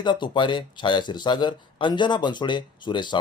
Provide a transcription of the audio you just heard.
Tupare, Chhaya Kshirsagar, Anjana Bansode, Suresh.